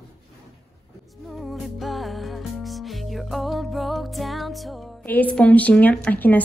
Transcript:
Tem esponjinha aqui nessa.